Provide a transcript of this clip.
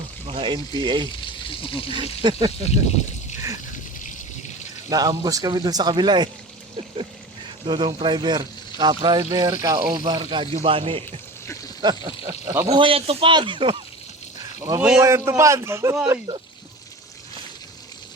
Mga NPA. Naambos kami dun sa kabila eh. Dodong Primer, Ka-Primer, Ka-Omar, Ka-Giovanni. Mabuhay ang tupad! Mabuhay ang tupad! Mabuhay!